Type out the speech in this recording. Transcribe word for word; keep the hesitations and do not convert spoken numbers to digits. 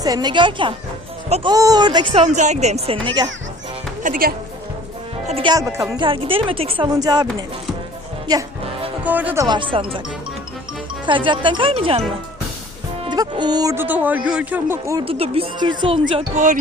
Seninle Görkem. Bak oradaki salıncağa gidelim seninle, gel. Hadi gel. Hadi gel bakalım, gel gidelim, öteki salıncağa binelim. Gel. Bak orada da var salıncak. Kaydıraktan kaymayacaksın mı? Hadi bak orada da var Görkem, bak orada da bir sürü salıncak var.